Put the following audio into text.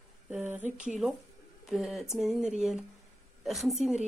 غير كيلو ب 80 ريال، 50 ريال.